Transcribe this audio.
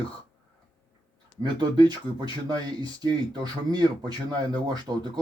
Методичку і починає істерити, то що мир починає не влаштовувати.